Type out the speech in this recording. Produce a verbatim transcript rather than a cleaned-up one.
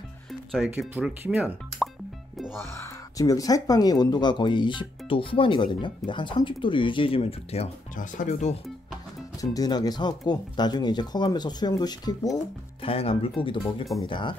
자, 이렇게 불을 켜면, 와, 지금 여기 사육방이 온도가 거의 이십 도 후반이거든요. 근데 한 삼십 도로 유지해주면 좋대요. 자, 사료도 든든하게 사왔고 나중에 이제 커가면서 수영도 시키고 다양한 물고기도 먹일 겁니다.